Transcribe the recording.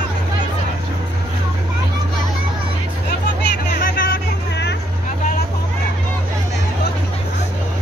Eu vou pegar. Mas vai lá comprar. Vai lá comprar.